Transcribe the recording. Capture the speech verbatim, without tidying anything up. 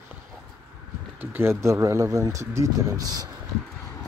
to get the relevant details.